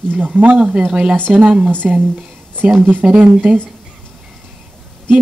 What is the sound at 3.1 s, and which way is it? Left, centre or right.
Speech, right.